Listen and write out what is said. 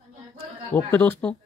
Okay दोस्तों।